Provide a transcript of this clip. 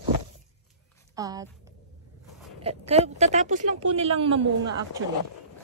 At tatapos lang po nilang mamunga actually.